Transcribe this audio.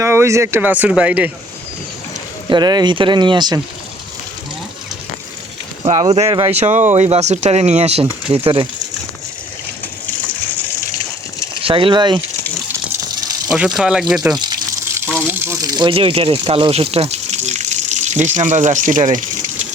ওই যে একটা বাছুর বাইরে, ওটারে ভিতরে নিয়ে আসেন। ও আবু তাহের ভাই সহ ওই বাছুরটারে নিয়ে আসেন ভিতরে। শাকিল ভাই, ওষুধ খাওয়া লাগবে তো? ওই যে ওইটারে, কালো ওষুধটা, 20 নাম্বার জার্সিটারে।